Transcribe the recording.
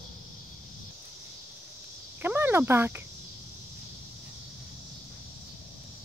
Come on, little buck.